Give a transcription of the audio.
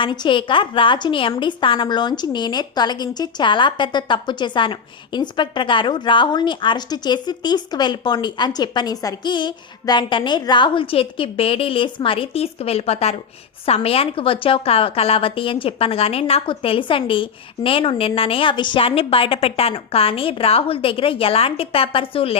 పనిచేయక రాజుని ఎండి స్థానంలోంచి నేనే తొలగించి చాలా పెద్ద తప్పు చేశాను. ఇన్స్పెక్టర్ గారు రాహుల్ని అరెస్ట్ చేసి తీసుకువెళ్ళిపోండి అని చెప్పనేసరికి వెంటనే రాహుల్ చేతికి బేడీ లేసి మరీ తీసుకువెళ్ళిపోతారు. సమయానికి వచ్చావు కళావతి అని చెప్పాను కానీ నాకు తెలుసండి, నేను నిన్ననే ఆ విషయాన్ని బయట పెట్టాను. కానీ రాహుల్ దగ్గర ఎలాంటి పేపర్సు